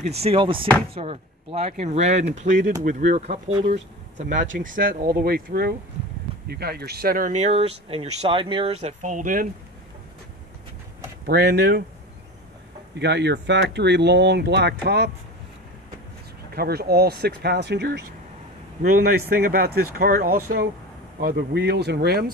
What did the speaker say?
You can see all the seats are black and red and pleated with rear cup holders. It's a matching set all the way through. You got your center mirrors and your side mirrors that fold in. Brand new. You got your factory long black top. Covers all six passengers. Really nice thing about this cart also are the wheels and rims.